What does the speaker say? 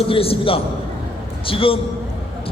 드리겠습니다. 지금.